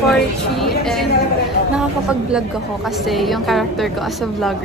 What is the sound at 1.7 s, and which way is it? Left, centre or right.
A woman's voice, centre.